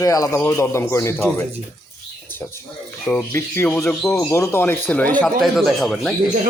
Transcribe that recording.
আলাদাভাবে দরদাম করে নিতে হবে। জি। আচ্ছা আচ্ছা, তো বিক্রি উপযোগ্য গরু তো অনেক ছিল, এই সাতটাই তো দেখাবেন নাকি?